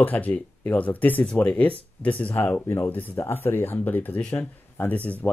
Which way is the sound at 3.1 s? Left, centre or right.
Left.